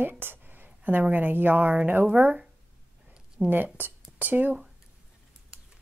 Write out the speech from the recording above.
And then we're going to yarn over, knit 2.